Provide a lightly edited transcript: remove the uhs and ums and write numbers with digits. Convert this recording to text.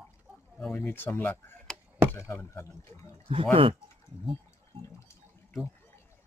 Now we need some luck, which I haven't had until now. 1, 2.